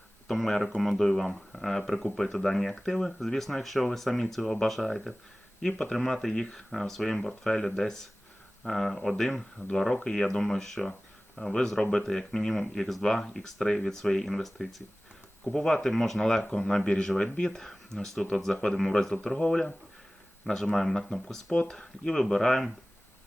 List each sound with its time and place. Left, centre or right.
0.3 s speech: centre
5.6 s speech: centre
9.6 s speech: centre